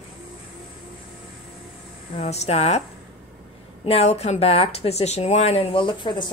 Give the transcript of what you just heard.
I'll stop. Now we'll come back to position 1 and we'll look for the